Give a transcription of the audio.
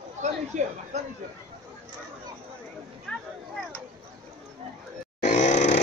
أحسن شيء، أحسن شيء.